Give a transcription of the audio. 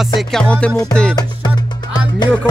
C'est 40 et monté. Mieux.